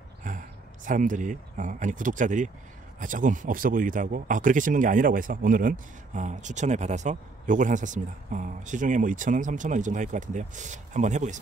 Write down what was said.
사람들이, 아니 구독자들이 조금 없어 보이기도 하고, 그렇게 심는 게 아니라고 해서 오늘은 추천을 받아서 요걸 하나 샀습니다. 시중에 뭐 2,000원, 3,000원 이 정도 할 것 같은데요. 한번 해보겠습니다.